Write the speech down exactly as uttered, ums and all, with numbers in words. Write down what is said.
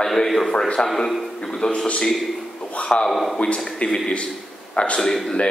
Evaluator, for example, you could also see how, which activities actually led.